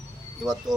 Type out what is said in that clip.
ಇವತ್ತು.